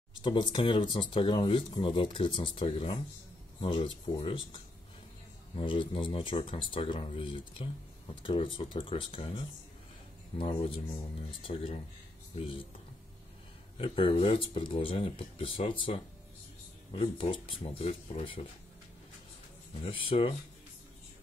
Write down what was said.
Чтобы отсканировать Инстаграм-визитку, надо открыть Инстаграм, нажать поиск, нажать на значок Инстаграм-визитки, откроется вот такой сканер, наводим его на Инстаграм-визитку, и появляется предложение подписаться, либо просто посмотреть профиль. И все.